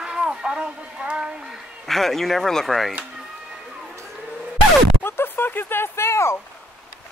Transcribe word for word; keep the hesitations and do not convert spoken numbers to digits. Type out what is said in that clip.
I don't look right. You never look right. What the fuck is that sound?